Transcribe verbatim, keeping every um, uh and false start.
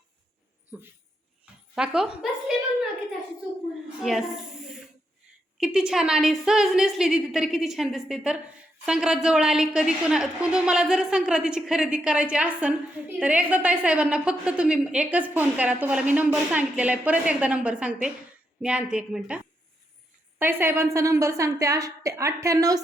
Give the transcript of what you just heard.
दाखव. बसले बघ ना किती अशी चोपून. येस, किती छान आणि सहज नेसली दिदी तरी किती छान दिसते. तर संक्रांत जवळ आली, कधी कोणा कोण तुम्हाला जर संक्रांतीची खरेदी करायची असन तर एकदा ताईसाहेबांना फक्त तुम्ही एकच फोन करा. तुम्हाला मी नंबर सांगितलेला आहे, परत एकदा नंबर सांगते, मी आणते एक मिनटं. ताईसाहेबांचा नंबर सांगते, आठ अठ्ठ्याण्णव.